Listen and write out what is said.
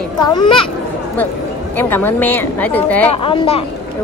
Có mẹ. Vâng, em cảm ơn mẹ, nói tử tế. Cảm ơn mẹ.